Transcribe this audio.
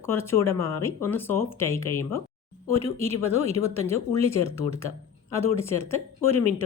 കുറച്ചുകൂടെ മാറി ഒന്ന് സോഫ്റ്റായി കഴിയുമ്പോൾ ഒരു 20-ഓ 25-ഓ ഉള്ളി ചേർത്ത് കൊടുക്കാം. അതുകൂടി ചേർത്ത് 1 മിനിറ്റ്.